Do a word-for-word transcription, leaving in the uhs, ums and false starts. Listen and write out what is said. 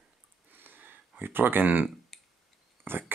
We plug in the